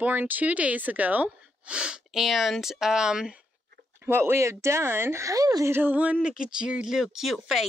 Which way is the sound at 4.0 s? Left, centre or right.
Right.